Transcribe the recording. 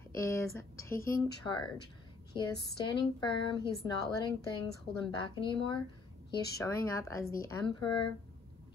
Is taking charge. He is standing firm. He's not letting things hold him back anymore. He is showing up as the Emperor.